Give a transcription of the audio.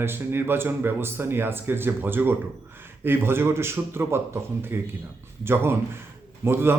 বাংলাদেশের নির্বাচন ব্যবস্থা নিয়ে আজকের যে ভজঘট, এই ভজঘটের সূত্রপাত তখন থেকে কিনা, যখন মধুধাম।